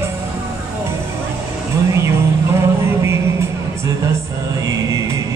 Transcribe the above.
Müyung mai bi züta sai.